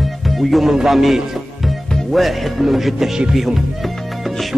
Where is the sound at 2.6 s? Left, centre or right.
Centre.